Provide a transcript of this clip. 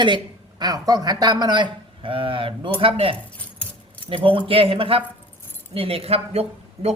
เหล็กอ้าวกล้องหันตามมาหน่อย ดูครับเนี่ย ในพวงกุญแจเห็นไหมครับ นี่เหล็กครับยก